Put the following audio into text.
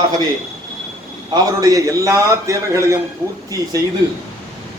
ஆகவே அவருடைய எல்லா தேவைகளையும் பூர்த்தி செய்து.